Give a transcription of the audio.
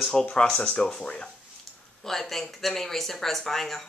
This whole process go for you? Well, I think the main reason for us buying a